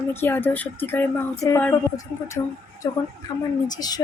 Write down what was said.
আমি কি আদৌ সত্যিকারের মা হতে পারবো? প্রথম প্রথম যখন আমার নিজস্ব।